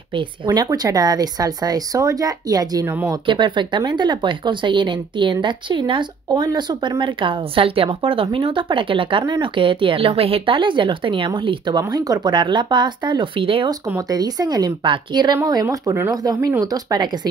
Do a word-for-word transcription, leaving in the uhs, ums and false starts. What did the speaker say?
Especias, una cucharada de salsa de soya y ajinomoto, que perfectamente la puedes conseguir en tiendas chinas o en los supermercados. Salteamos por dos minutos para que la carne nos quede tierna. Los vegetales ya los teníamos listos. Vamos a incorporar la pasta, los fideos, como te dice en el empaque, y removemos por unos dos minutos para que se